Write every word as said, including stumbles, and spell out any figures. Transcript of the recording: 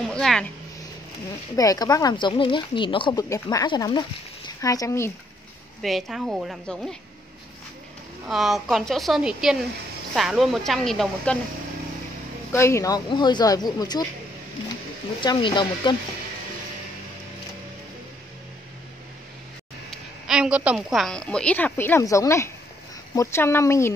Mỡ gà này. Về các bác làm giống rồi nhé, nhìn nó không được đẹp mã cho lắm đâu. hai trăm nghìn. Về tha hồ làm giống này. À, còn chỗ sơn thủy tiên xả luôn một trăm nghìn đồng một cân này. Cây thì nó cũng hơi rời vụn một chút. một trăm nghìn đồng một cân. Em có tầm khoảng một ít hạc vĩ làm giống này, một trăm năm mươi nghìn.